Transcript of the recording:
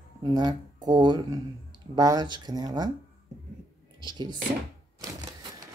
Na cor bala de canela. Acho que é isso.